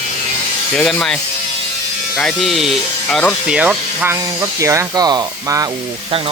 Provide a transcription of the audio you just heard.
เจอกันใหม่ ใครที่รถเสียรถพังรถเกี่ยวนะ ก็มาอู่ช่างน้อย